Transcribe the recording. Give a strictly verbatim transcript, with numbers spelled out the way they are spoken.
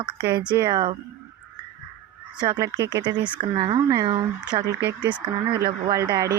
ఒక KG chocolate cake అయితే తీసుకున్నాను. నేను చాక్లెట్ కేక్ తీసుకున్నాను. వీళ్ళ వాళ్ళ డాడీ.